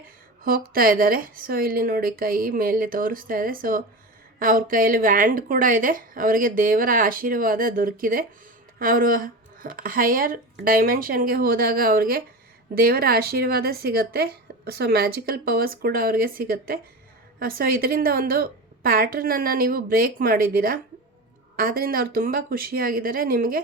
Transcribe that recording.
ಹೋಗ್ತಾ ಇದ್ದಾರೆ. ಸೊ ಇಲ್ಲಿ ನೋಡಿ, ಕೈ ಮೇಲೆ ತೋರಿಸ್ತಾ ಇದೆ. ಸೊ ಅವ್ರ ಕೈಯಲ್ಲಿ ವ್ಯಾಂಡ್ ಕೂಡ ಇದೆ. ಅವರಿಗೆ ದೇವರ ಆಶೀರ್ವಾದ ದೊರಕಿದೆ. ಅವರು ಹೈಯರ್ ಡೈಮೆನ್ಷನ್ಗೆ ಹೋದಾಗ ಅವ್ರಿಗೆ ದೇವರ ಆಶೀರ್ವಾದ ಸಿಗತ್ತೆ. So magical powers ಕೂಡ ಅವ್ರಿಗೆ ಸಿಗತ್ತೆ. ಸೊ ಇದರಿಂದ ಒಂದು ಪ್ಯಾಟ್ರನನ್ನು ನೀವು ಬ್ರೇಕ್ ಮಾಡಿದ್ದೀರಾ. ಆದ್ದರಿಂದ ಅವ್ರು ತುಂಬ ಖುಷಿಯಾಗಿದ್ದಾರೆ ನಿಮಗೆ.